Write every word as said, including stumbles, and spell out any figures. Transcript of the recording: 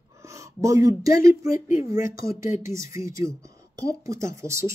But you deliberately recorded this video, come put am for social.